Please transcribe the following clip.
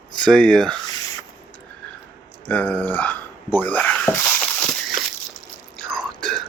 Це є бойлер. От.